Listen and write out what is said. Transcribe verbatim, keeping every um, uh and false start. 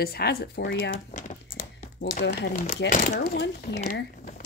This has it for you. We'll go ahead and get her one here.